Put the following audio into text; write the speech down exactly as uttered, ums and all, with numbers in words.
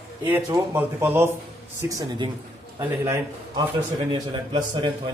A chu multiple of six ani ding. Ale hilain after seven years line plus seven.